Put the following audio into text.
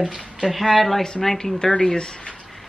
It had like some 1930s.